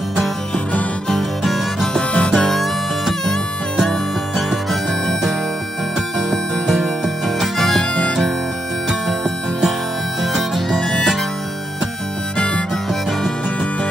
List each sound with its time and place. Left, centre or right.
1.4 s music: centre
2.0 s music: left
2.3 s music: centre
7.5 s harmonica: centre
10.8 s harmonica: centre